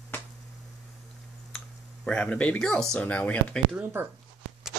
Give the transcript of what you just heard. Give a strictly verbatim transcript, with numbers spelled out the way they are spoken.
We're having a baby girl, so now we have to paint the room purple.